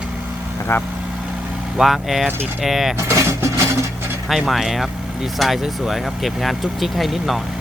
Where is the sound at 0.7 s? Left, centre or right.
Left.